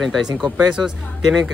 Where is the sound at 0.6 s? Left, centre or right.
Centre.